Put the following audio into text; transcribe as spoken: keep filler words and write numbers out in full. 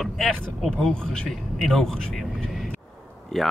Echt op hogere sfeer. In hogere sfeer, moet ik zeggen. Ja.